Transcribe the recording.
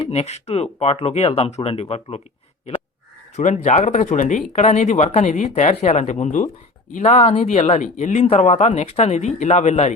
Next పార్ట్లోకి వెళ్దాం. చూడండి వర్క్లోకి ఇలా చూడండి, జాగ్రత్తగా చూడండి. ఇక్కడ అనేది వర్క్ అనేది తయారు చేయాలంటే ముందు ఇలా అనేది వెళ్ళాలి. వెళ్ళిన తర్వాత నెక్స్ట్ అనేది ఇలా వెళ్ళాలి.